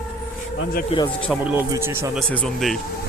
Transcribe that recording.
Ancak birazcık çamurlu olduğu için şu anda sezon değil.